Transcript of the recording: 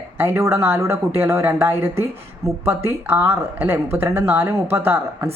അതിന്റെ കൂടെ 4 കൂടെ കൂട്ടിയാലോ 2036 അല്ലേ? 32 4 36.